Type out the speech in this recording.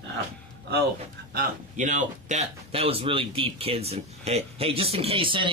You know, that was really deep, kids. And hey, just in case any